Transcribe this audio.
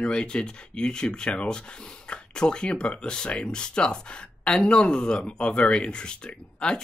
Generated YouTube channels talking about the same stuff, and none of them are very interesting. I